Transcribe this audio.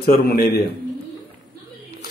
ചെറുമുണേരിയ.